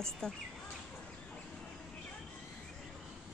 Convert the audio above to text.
রাস্তা।